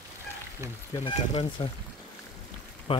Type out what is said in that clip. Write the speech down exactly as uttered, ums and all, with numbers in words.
Venustiano Carranza.